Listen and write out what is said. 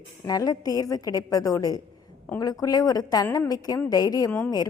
நல்ல தீர்வு கிடைப்பதோடு உங்களுக்குள்ளே ஒரு தன்னம்பிக்கையும் தைரியமும் ஏற்படும்.